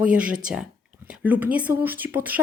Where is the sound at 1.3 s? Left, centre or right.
Centre.